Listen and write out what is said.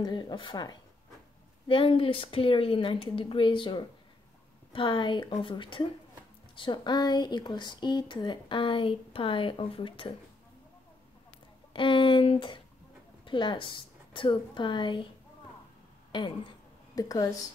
Of I. The angle is clearly 90 degrees or pi over 2, so I equals e to the I pi over 2 and plus 2 pi n, because